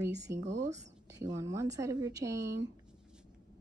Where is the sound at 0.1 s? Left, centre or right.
Right.